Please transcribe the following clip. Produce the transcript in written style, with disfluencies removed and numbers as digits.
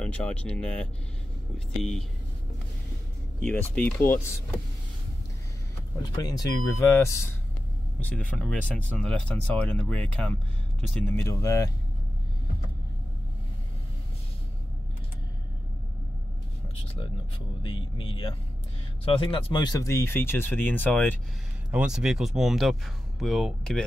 Phone charging in there with the USB ports. I'll just put it into reverse. You see the front and rear sensors on the left hand side and the rear cam just in the middle there. That's just loading up for the media. So I think that's most of the features for the inside. And once the vehicle's warmed up, we'll give it